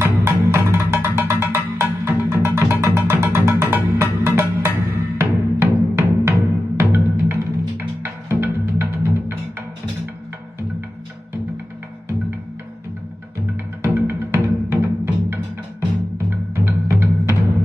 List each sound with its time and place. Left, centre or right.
0.2 s music: right
13.8 s music: right
16.3 s timpani: right